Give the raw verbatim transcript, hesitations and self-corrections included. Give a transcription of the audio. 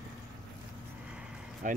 I